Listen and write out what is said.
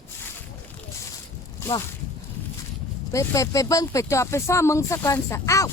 บ่ ไปเบิ่งไปจอบไปซ่อมมึงซะก่อนซะอ้าว